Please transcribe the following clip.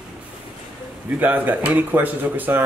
If you guys got any questions or concerns,